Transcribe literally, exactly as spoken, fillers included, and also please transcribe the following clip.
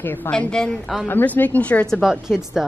Okay, fine. And then, um, I'm just making sure it's about kid stuff.